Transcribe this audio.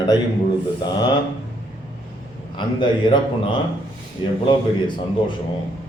அடையும் பொழுது தான் அந்த இறப்புனா எவ்வளோ பெரிய சந்தோஷம்.